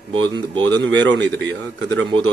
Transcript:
모든 외로운 이들이여, 그들은 모두.